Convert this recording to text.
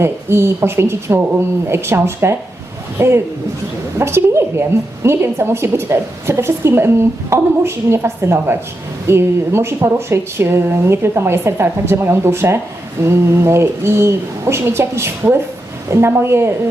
I poświęcić mu książkę. Właściwie nie wiem. Nie wiem, co musi być. Przede wszystkim on musi mnie fascynować. I musi poruszyć nie tylko moje serce, ale także moją duszę. I musi mieć jakiś wpływ na moje